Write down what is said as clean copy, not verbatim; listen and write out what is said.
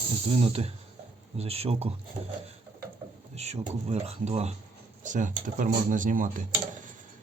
Здвинути защёлку вверх. Два. Все, тепер можна знімати.